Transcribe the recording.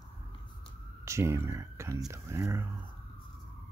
Jeimer Candelario.